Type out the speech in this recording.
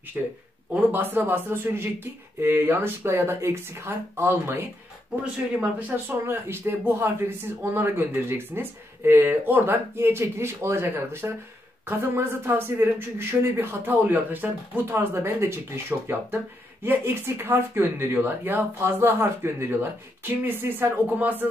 İşte onu bastıra bastıra söyleyecek ki yanlışlıkla ya da eksik harf almayın. Bunu söyleyeyim arkadaşlar. Sonra işte bu harfleri siz onlara göndereceksiniz. Oradan yine çekiliş olacak arkadaşlar. Katılmanızı tavsiye ederim çünkü şöyle bir hata oluyor arkadaşlar. Bu tarzda ben de çekiliş çok yaptım. Ya eksik harf gönderiyorlar ya fazla harf gönderiyorlar. Kimisi sen okumazsın.